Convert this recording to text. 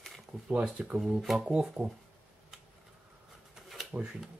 Такую пластиковую упаковку. Очень